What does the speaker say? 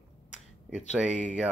It's a